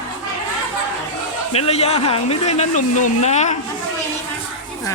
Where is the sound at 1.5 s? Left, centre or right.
Centre.